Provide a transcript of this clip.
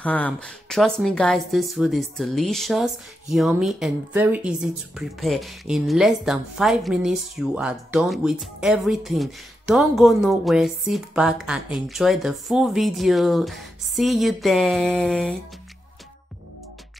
Ham. Trust me guys, this food is delicious, yummy and very easy to prepare. In less than 5 minutes you are done with everything. Don't go nowhere, sit back and enjoy the full video. See you there.